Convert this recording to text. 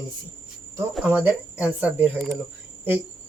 নিছি। তো আমাদের অ্যান্সার বের হয়ে গেল। এই।